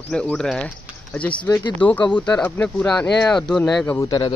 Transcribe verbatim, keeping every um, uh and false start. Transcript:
अपने उड़ रहे हैं, जिसमें कि दो कबूतर अपने पुराने हैं और दो नए कबूतर हैं।